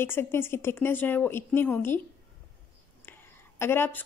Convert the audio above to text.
देख सकते हैं इसकी थिकनेस जो है वो इतनी होगी। अगर आप